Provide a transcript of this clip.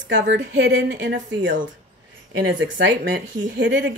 Discovered hidden in a field. In his excitement, he hid it.